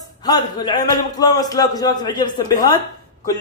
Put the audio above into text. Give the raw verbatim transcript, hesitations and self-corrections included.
هذا كل اللي ما عجبك، like واشتراك، وتفعيل التنبيهات.